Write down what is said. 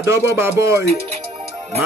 Dobo baboy.